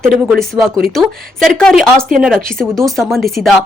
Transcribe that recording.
ತೆರವುಗೊಳಿಸುವ ಕುರಿತು ಸರ್ಕಾರಿ ಆಸ್ತಿಯನ್ನು ರಕ್ಷಿಸುವುದು ಸಂಬಂಧಿಸಿದ.